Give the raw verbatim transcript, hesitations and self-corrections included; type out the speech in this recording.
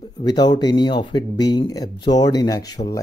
without any of it being absorbed in actual life.